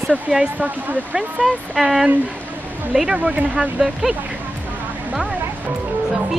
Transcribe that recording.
Sophia is talking to the princess and later we're gonna have the cake. Bye! Sophia.